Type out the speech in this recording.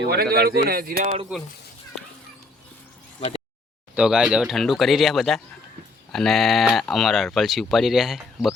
Orange વાળું કોણ હે? જીરા વાળું કોણ? તો ગાઈઝ, હવે ઠંડુ કરી રહ્યા બધા અને અમારા હરપલસી ઉપાડી રહ્યા છે.